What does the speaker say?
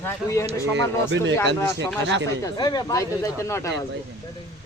তুই এখানে সময় নষ্ট করবি, আমরা সময় বাঁচাইতাছি। যাইতে যাইতে 9টা বাজবে।